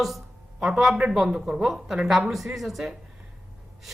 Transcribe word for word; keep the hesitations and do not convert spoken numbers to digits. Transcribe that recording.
Auto update বন্ধ করব, তাহলে ডাব্লু সিরিজ হচ্ছে।